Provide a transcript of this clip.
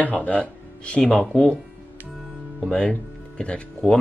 好的杏鲍菇，我们给它裹。